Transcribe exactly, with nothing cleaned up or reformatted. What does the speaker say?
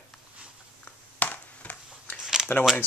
Then I went